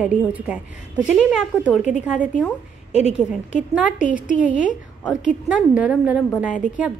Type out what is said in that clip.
Ready हो चुका है। तो चलिए मैं आपको तोड़ के दिखा देती हूँ। ये देखिए फ्रेंड, कितना टेस्टी है ये और कितना नरम नरम बना है। देखिए आप।